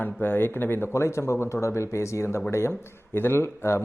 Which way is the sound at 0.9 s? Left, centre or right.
Left.